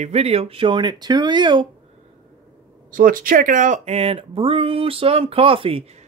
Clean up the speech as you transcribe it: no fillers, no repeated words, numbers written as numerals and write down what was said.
A video showing it to you. So let's check it out and brew some coffee.